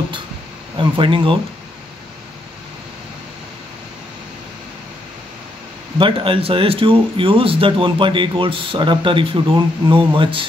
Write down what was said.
I am finding out. But I'll suggest you use that 1.8 volts adapter if you don't know much.